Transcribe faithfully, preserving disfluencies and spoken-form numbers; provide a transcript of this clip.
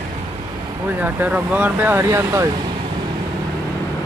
Wih, ada rombongan P O Haryanto ini.